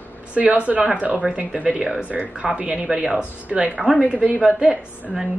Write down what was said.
So you also don't have to overthink the videos or copy anybody else. Just be like, I want to make a video about this, and then